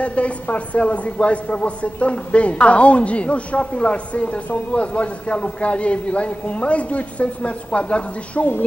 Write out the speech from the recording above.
10 parcelas iguais para você também, tá? Aonde? No Shopping Lar Center, são duas lojas que é a Lucar e a Eveline, com mais de 800 metros quadrados de showroom.